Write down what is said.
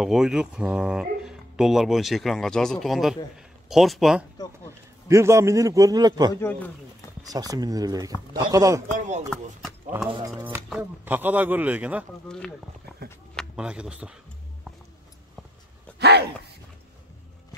Койдук. Доллар боюнча экранга жаздык, туугандар. Корспа? Бир дагы минилип көрүнө элекпи? Жок. Совсем миниле элек экен. Така да Кармалды бу. Така да көрүлө экен, а? Мынакей, достор.